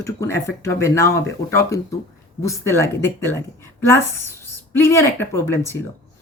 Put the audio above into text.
কতটুকুন effect হবে না হবে ওটাও কিন্তু বুঝতে লাগে, দেখতে লাগে। প্লাস স্প্লিনের একটা প্রবলেম ছিল।